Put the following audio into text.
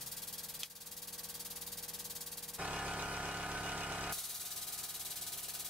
(no speech)